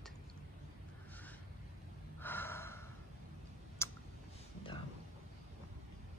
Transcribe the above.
Да.